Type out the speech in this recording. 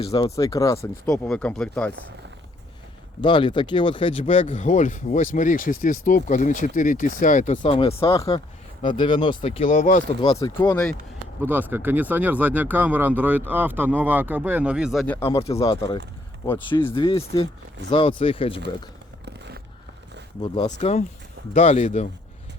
За оцей красень в топовій комплектації. Далі такий от хетчбек Golf, 8 рік, 6 ступка, 1.4 TSI, той самий Саха на 90 кВт, 120 коней. Будь ласка, кондиціонер, задня камера, Android Auto, нова АКБ, нові задні амортизатори. От 6200 за оцей хетчбек. Будь ласка. Далі йдемо.